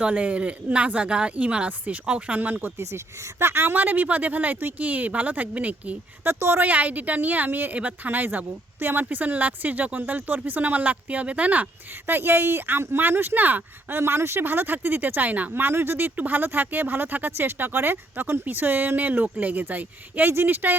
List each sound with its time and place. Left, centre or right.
0.0 s speech: right
2.8 s speech: right
6.2 s speech: right
6.7 s speech: right
12.0 s speech: right
14.0 s speech: right
15.7 s speech: right